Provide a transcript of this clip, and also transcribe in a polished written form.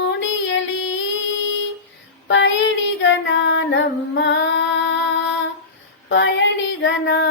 ದೋಣಿಯಲಿ ಪಯಣಿಗ ನಾನಮ್ಮ, ಪಯಣಿಗ.